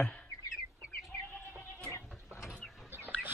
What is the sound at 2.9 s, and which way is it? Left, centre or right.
Chicken, right.